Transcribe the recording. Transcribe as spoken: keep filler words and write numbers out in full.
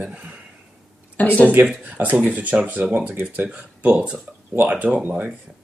I still And it does- give. I still give to charities I want to give to, but what I don't like.